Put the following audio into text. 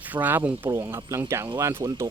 ฟ้าโปร่งๆครับ หลังจากเมื่อวานฝนตก